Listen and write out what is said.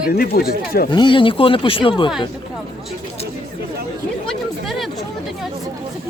Не буде. Все. Ні, я нікого не почну бити. Маєте право. Він потім здере, чого ви до нього?